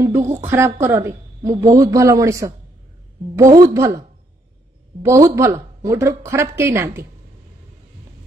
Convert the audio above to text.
ମୁଣ୍ଡକୁ ଖରାପ କରନି। ମୁଁ ବହୁତ ଭଲ ମଣିଷ, ବହୁତ ଭଲ, ବହୁତ ଭଲ। ମୋ ଠାରୁ ଖରାପ କେହି ନାହାନ୍ତି।